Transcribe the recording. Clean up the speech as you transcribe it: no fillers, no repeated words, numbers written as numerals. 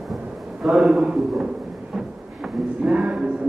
دار المحفوظات من اسمها.